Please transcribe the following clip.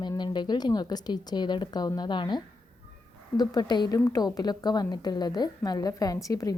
എന്നുണ്ടെങ്കിൽ നിങ്ങൾക്ക് സ്റ്റിച്ച് ചെയ്തെടുക്കാവുന്നതാണ്. ദുപ്പട്ടയിലും ടോപ്പിലൊക്കെ വന്നിട്ടുള്ളത് നല്ല ഫാൻസി.